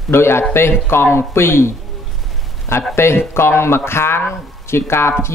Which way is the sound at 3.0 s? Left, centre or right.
Left.